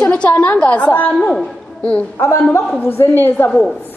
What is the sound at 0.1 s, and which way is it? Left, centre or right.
A woman's voice, left.